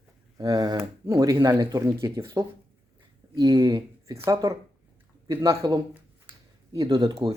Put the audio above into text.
Ну, оригінальних турнікетів СОФ і фіксатор під нахилом, і додатковий.